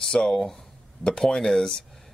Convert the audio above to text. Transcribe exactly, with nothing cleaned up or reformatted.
So the point is,